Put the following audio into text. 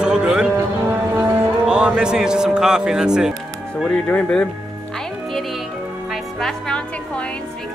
So good. All I'm missing is just some coffee and that's it. So what are you doing, babe? I am getting my Splash Mountain coins.